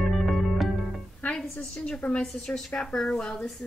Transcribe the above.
Hi, this is Ginger from My Sister Scrapper. Well, this